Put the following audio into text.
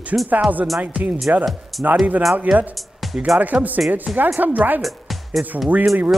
2019 Jetta, not even out yet. You got to come see it. You got to come drive it. It's really, really